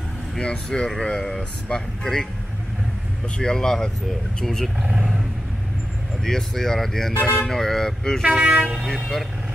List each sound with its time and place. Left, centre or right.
0.4 s speech: centre
3.3 s speech: centre
4.9 s roaring cats: centre
6.2 s speech: centre
8.3 s train: right
8.9 s speech: centre